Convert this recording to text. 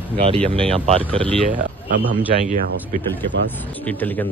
गाड़ी हमने यहाँ पार्क कर ली है। अब हम जाएंगे यहाँ हॉस्पिटल के पास। हॉस्पिटल के अंदर।